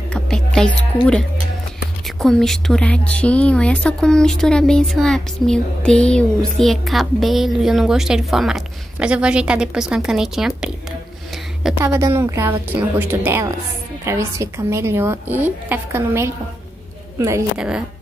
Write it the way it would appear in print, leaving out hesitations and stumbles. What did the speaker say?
Perto da escura. Ficou misturadinho. Olha só como mistura bem esse lápis. Meu Deus. E é cabelo. E eu não gostei do formato. Mas eu vou ajeitar depois com a canetinha preta. Eu tava dando um grau aqui no rosto delas pra ver se fica melhor. E tá ficando melhor. O nariz dela.